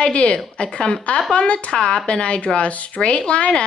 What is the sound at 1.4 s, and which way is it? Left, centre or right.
A woman's voice, left.